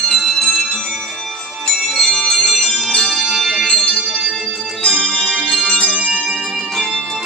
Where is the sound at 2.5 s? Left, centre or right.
Centre.